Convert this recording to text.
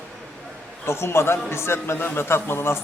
Dokunmadan, hissetmeden ve tatmadan asla.